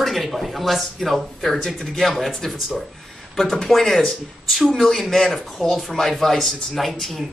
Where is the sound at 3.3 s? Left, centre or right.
Centre.